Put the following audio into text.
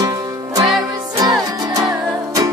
Where is the love?